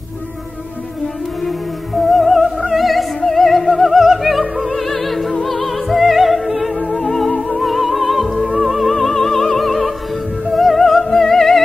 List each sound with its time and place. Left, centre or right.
2.0 s music: centre
2.7 s opera: centre
5.4 s music: centre
7.2 s music: centre
7.5 s music: centre